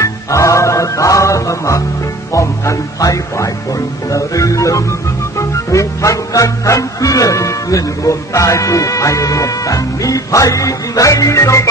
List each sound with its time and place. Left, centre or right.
0.0 s music: left